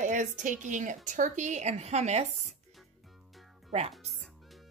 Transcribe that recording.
Is taking turkey and hummus wraps.